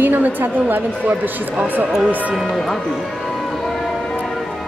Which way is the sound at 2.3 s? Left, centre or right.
Centre.